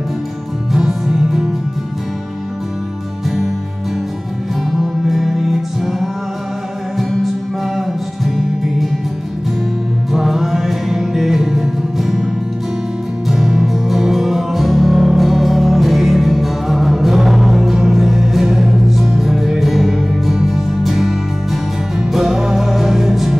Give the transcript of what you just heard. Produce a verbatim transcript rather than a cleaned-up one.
Nothing. How many times must he be reminded? Oh, we do not own this place, but